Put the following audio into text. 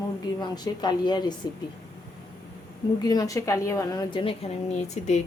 মুরগির মাংসের কালিয়া রেসিপি। মুরগির মাংসের কালিয়া বানানোর জন্য এখানে আমি নিয়েছি 1.5।